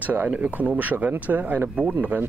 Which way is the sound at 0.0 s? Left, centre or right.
Right.